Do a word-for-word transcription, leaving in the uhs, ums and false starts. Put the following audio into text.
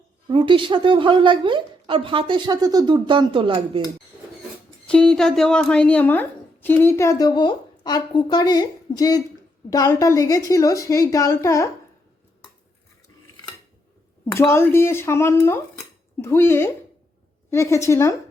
রুটির সাথেও ভালো লাগবে আর ভাতের সাথে তো দুর্দান্ত লাগবে। চিনিটা দেওয়া হয়নি আমার, চিনিটা দেবো। আর কুকারে যে ডালটা লেগেছিল সেই ডালটা জল দিয়ে সামান্য ধুয়ে রেখেছিলাম।